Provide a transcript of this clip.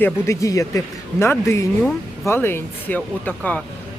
Буде діяти на диню Валенсія. Отака.